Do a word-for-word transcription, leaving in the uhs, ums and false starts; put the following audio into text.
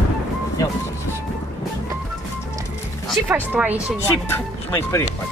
Ia uite. Ce faci tu aici, Ioan? Și, și mai sperie.